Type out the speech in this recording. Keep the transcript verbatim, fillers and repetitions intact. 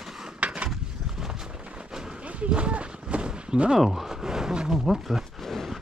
Can't you get up? No. I don't know what the...